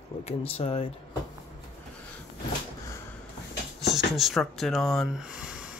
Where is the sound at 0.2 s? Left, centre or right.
Left.